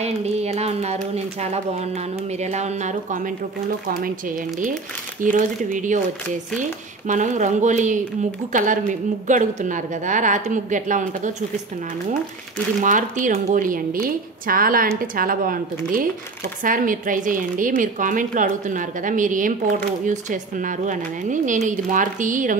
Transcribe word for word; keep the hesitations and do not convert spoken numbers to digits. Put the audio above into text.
అండి, ఎలా ఉన్నారు? నేను చాలా బాగున్నాను. మీరు ఎలా ఉన్నారు? కామెంట్ రూపంలో కామెంట్ చేయండి. ఈరోజు వీడియో వచ్చేసి మనం రంగోలీ ముగ్గు కలర్ ముగ్గు అడుగుతున్నారు కదా, రాతి ముగ్గు ఎట్లా ఉంటుందో చూపిస్తున్నాను. ఇది మారుతి రంగోలీ అండి. చాలా అంటే చాలా బాగుంటుంది. ఒకసారి మీరు ట్రై చేయండి. మీరు కామెంట్లో అడుగుతున్నారు కదా, మీరు ఏం పౌడర్ యూస్ చేస్తున్నారు అని. నేను ఇది మారుతి.